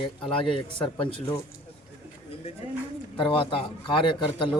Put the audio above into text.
అలాగే ఎక్స్ సర్పంచ్లు, తర్వాత కార్యకర్తలు.